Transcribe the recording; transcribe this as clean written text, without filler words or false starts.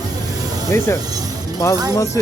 Neyse, mazluması.